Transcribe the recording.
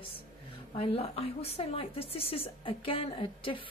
I also like this. This is again a different.